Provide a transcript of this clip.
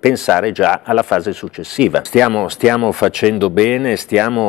Pensare già alla fase successiva. Stiamo facendo bene, stiamo